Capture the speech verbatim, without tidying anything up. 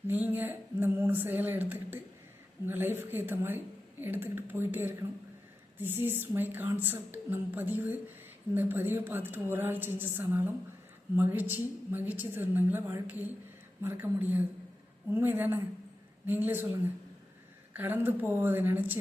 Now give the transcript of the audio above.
நீங்கள் இந்த மூணு செயலை எடுத்துக்கிட்டு உங்கள் லைஃப்க்கு ஏற்ற மாதிரி எடுத்துக்கிட்டு போயிட்டே இருக்கணும். This is my concept. நம் பதிவு, இந்த பதிவை பார்த்துட்டு ஒரு ஆள் சேஞ்சஸ் ஆனாலும் மகிழ்ச்சி, மகிழ்ச்சி தருணங்களை வாழ்க்கையில் மறக்க முடியாது. உண்மை தானே? நீங்களே சொல்லுங்கள். கடந்து போவதை நினச்சி.